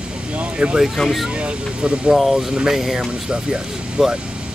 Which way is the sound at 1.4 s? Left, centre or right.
Right.